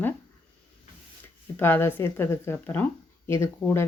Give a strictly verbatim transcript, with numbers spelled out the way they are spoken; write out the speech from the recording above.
இப்போ அதை சேர்த்ததுக்கப்புறம் இது கூட.